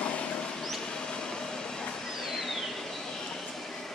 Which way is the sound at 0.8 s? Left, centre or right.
Centre.